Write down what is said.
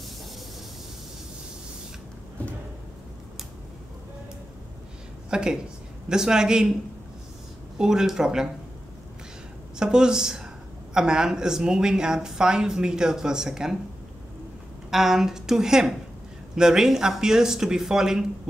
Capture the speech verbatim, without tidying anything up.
Okay, this one again, oral problem. Suppose a man is moving at five meters per second, and to him the rain appears to be falling.